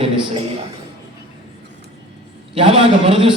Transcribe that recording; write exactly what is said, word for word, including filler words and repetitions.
ಎನಿಸಯ್ಯ. ಯಾವಾಗ ಮರುದಿವಸ.